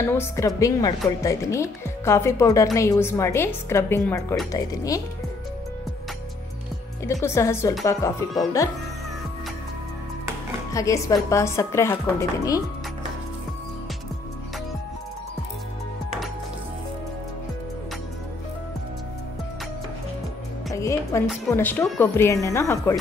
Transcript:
ನಾನು ಸ್ಕ್ರಬ್ಬಿಂಗ್ ಮಾಡ್ಕೊಳ್ತಾ ಇದ್ದೀನಿ. ಕಾಫಿ ಪೌಡರ್ನೇ ಯೂಸ್ ಮಾಡಿ ಸ್ಕ್ರಬ್ಬಿಂಗ್ ಮಾಡ್ಕೊಳ್ತಾ ಇದ್ದೀನಿ. ಇದಕ್ಕೂ ಸಹ ಸ್ವಲ್ಪ ಕಾಫಿ ಪೌಡರ್, ಹಾಗೆ ಸ್ವಲ್ಪ ಸಕ್ಕರೆ ಹಾಕ್ಕೊಂಡಿದ್ದೀನಿ. ಹಾಗೆ ಒಂದು ಸ್ಪೂನಷ್ಟು ಕೊಬ್ಬರಿ ಎಣ್ಣೆನ ಹಾಕ್ಕೊಳ್ತೀನಿ.